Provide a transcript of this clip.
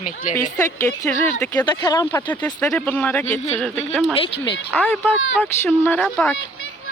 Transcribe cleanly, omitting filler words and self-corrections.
Yemekleri. Bilsek getirirdik ya da kalan patatesleri bunlara getirirdik, değil mi? Ekmek. Ay bak bak şunlara bak.